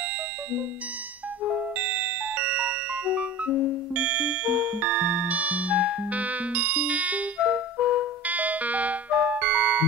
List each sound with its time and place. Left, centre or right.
1.4 s music: right
8.3 s music: right